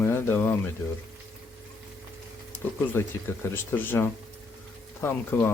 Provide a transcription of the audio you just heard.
Devam ediyorum. 9 dakika karıştıracağım. Tam kıvam.